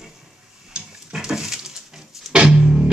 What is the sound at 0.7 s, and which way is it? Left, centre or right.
Music, centre.